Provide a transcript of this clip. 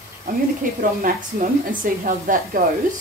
I'm going to keep it on maximum and see how that goes.